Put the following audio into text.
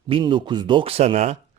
1990'a.